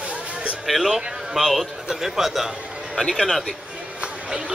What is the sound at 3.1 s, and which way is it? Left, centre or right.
Speech, centre.